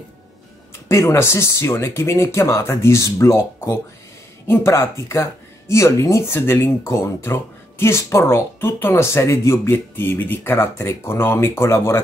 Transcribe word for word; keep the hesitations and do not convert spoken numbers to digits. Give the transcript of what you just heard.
per una sessione che viene chiamata di sblocco. In pratica, io all'inizio dell'incontro ti esporrò tutta una serie di obiettivi di carattere economico, lavorativo,